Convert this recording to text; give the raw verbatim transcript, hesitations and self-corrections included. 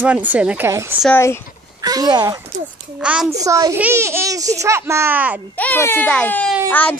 Brunson, okay, so yeah. And so he is Trapman for today. And